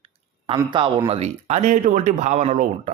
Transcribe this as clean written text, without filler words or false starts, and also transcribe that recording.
అంతా ఉన్నది అనేటువంటి భావనలో ఉంటారు.